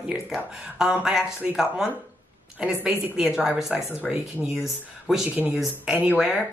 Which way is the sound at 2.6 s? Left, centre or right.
Centre.